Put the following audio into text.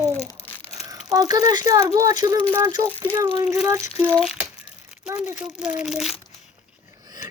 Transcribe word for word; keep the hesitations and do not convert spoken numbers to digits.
Arkadaşlar, bu açılımdan çok güzel oyuncular çıkıyor. Ben de çok beğendim.